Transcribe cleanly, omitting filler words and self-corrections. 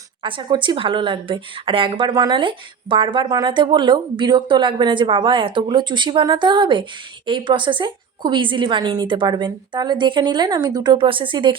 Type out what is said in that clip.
আশা করছি ভালো লাগবে। আর একবার বানালে বারবার বানাতে বললেও বিরক্ত লাগবে না যে বাবা এতগুলো চুষি বানাতে হবে। এই প্রসেসে খুব ইজিলি বানিয়ে নিতে পারবেন। তাহলে দেখে নিলেন আমি দুটো প্রসেসই দেখে।